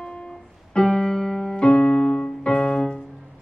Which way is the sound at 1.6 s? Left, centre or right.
Left.